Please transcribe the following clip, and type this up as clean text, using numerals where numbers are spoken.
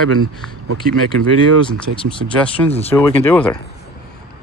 And we'll keep making videos and take some suggestions and see what we can do with her.